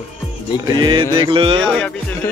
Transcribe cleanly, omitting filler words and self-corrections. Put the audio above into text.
ये देख लो।